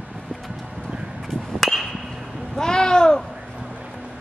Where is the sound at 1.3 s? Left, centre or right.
Centre.